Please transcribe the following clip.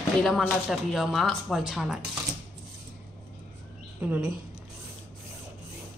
လေးလက်မလောက်တက်ပြီးတော့မှဝိုက်ချလိုက်ဒီလိုလေး။